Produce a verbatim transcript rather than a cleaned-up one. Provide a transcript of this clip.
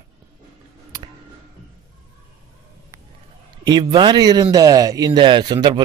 இவ்வாறு இருந்த இந்த சந்தர்ப்ப.